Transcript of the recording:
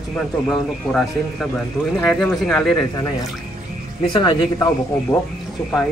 Cuma coba untuk kurasin, kita bantu. Ini airnya masih ngalir ya di sana ya. Ini sengaja kita obok-obok supaya